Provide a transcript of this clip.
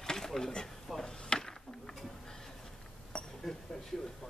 That shit was funny.